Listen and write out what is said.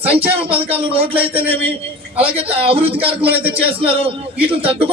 సంక్షేమ పథకాలు, రోడ్లు అయితేనేమి, అలాగే అభివృద్ధి కార్యక్రమాలు అయితే చేస్తున్నారు. వీటిని తట్టుకో.